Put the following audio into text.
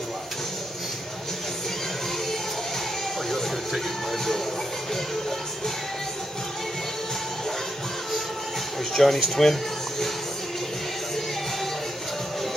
Oh, you gotta take it my bill. There's Johnny's twin.